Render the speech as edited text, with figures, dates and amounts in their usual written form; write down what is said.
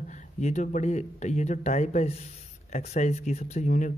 ये जो टाइप है इस एक्सरसाइज की सबसे यूनिक।